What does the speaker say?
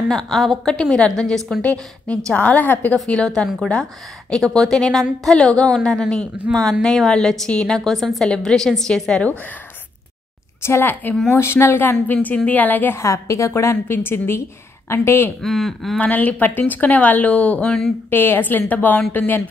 అన్న ఆ ఒక్కటి మీరు అర్థం చేసుకుంటే నేను చాలా హ్యాపీగా ఫీల్ అవుతాను కూడా. ఇకపోతే నేను అంత లోగా ఉన్నానని మా అన్నయ్య వాళ్ళు వచ్చి నా కోసం సెలబ్రేషన్స్ చేశారు. చాలా ఎమోషనల్గా అనిపించింది, అలాగే హ్యాపీగా కూడా అనిపించింది. అంటే మనల్ని పట్టించుకునే వాళ్ళు ఉంటే అసలు ఎంత బాగుంటుంది.